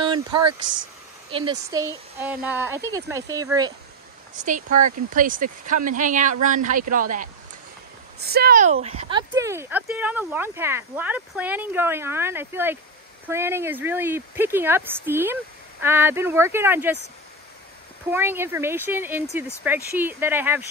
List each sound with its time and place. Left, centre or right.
0.0 s a sound: centre
1.3 s speech: centre
4.4 s speech: right; by 17.0 s centre
18.1 s speech: centre